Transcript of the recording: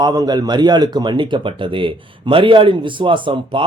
பாவங்கள் மரியாளுக்கு மன்னிக்கப்பட்டது. மரியாளின் விசுவாசம்.